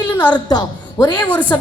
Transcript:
அர்த்தம். ஒரே ஒரு.